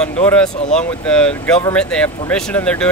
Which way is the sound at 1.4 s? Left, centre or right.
Centre.